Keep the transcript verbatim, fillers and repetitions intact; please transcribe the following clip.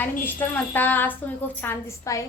आणि मिस्टर म्हणता, आज तुम्ही खूप छान दिसताय.